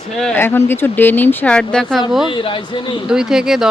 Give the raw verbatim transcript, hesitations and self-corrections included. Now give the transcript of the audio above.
এখন কিছু denim shirt দেখাবো, দুই থেকে।